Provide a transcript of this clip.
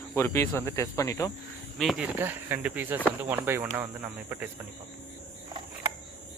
ஒரு பீஸ் வந்து டெஸ்ட் பண்ணிட்டோம். மீதி இருக்க ரெண்டு பீசஸ் வந்து ஒன் பை ஒன்னாக வந்து நம்ம இப்போ டெஸ்ட் பண்ணி பார்ப்போம்.